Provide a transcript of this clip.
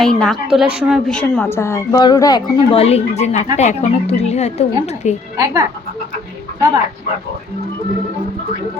এই নাক তোলার সময় ভীষণ মজা হয়। বড়রা এখনো বলে যে নাকটা এখনো তুললে হয়তো উঠবে। একবার বাবা।